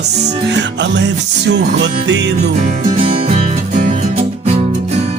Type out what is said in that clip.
Але в цю годину.